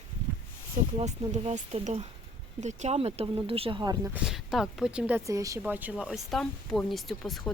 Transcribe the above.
Все класно довести до тями, то воно дуже гарно. Так, потім де це я ще бачила? Ось там повністю посходило.